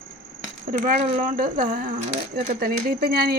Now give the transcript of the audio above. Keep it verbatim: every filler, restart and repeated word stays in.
ഒരുപാടുള്ളതുകൊണ്ട് ഇതൊക്കെ തന്നെ. ഇതിപ്പോൾ ഞാൻ.